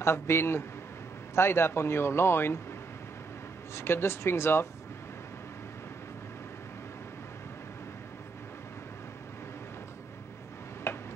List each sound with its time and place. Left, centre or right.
0.0 s speech: left
3.7 s speech: left
10.9 s tick-tock: left